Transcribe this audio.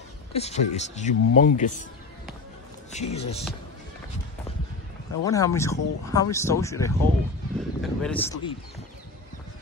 This place is humongous. Jesus. I wonder how many soldiers they hold and where they sleep.